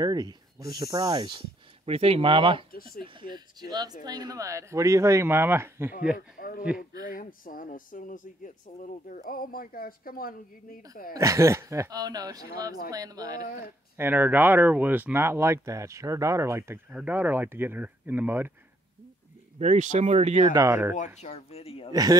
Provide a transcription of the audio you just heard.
Dirty. What a surprise. What do you think, Mama? To see kids She loves playing in the mud. What do you think, Mama? Our little grandson, as soon as he gets a little dirt, oh my gosh, come on, you need a bath. Oh no, she loves playing in the mud. What? And her daughter was not like that. Her daughter liked to get her in the mud. Very similar to your daughter. Watch our videos.